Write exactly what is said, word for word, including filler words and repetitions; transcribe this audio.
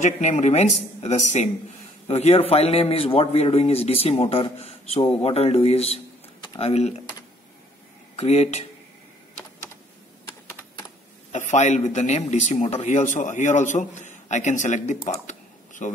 Project name remains the same. So here file name is what we are doing is D C motor. So what I'll do is I will create a file with the name D C motor. Here also, here also I can select the path. So